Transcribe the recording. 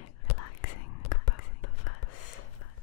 Relaxing both of us.